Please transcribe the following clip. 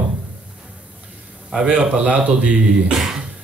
Aveva parlato di